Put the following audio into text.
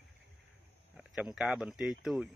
ចំការបន្ទាយទូច។